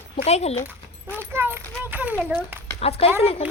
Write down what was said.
मग काय खाल्लं? मी काहीच नाही खाल्लेलो. आज काहीच नाही खाल्लं.